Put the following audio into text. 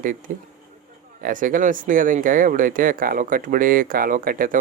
వేసవికాలం వస్తుంది కదా, ఇంకా ఇప్పుడైతే కాలువ కట్టుబడి కాలువ కట్టేస్తే.